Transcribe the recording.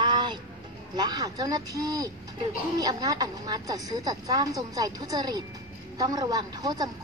ได้ และหากเจ้าหน้าที่หรือผู้มีอำนาจอนุมัติจัดซื้อจัดจ้างจงใจทุจริต ต้องระวังโทษจำ